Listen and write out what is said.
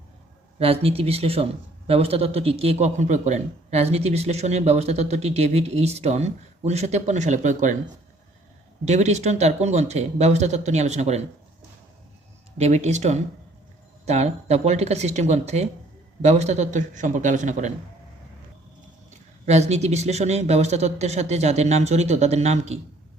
রাজনীতি বিশ্লেষণ ব্যবস্থাতত্ত্বটি কে কখন প্রয়োগ করেন? রাজনীতি বিশ্লেষণে ব্যবস্থাতত্ত্বটি ডেভিড ইস্টন 1953 সালে প্রয়োগ করেন। ডেভিড ইস্টন তার কোন গ্রন্থে ব্যবস্থাতত্ত্ব নিয়ে আলোচনা করেন? ডেভিড ইস্টন তার the political system গ্রন্থে ব্যবস্থাতত্ত্ব সম্পর্কে আলোচনা করেন। রাজনীতি বিশ্লেষণে ব্যবস্থাতত্ত্বের সাথে যাদের নাম জড়িত তাদের নাম কি?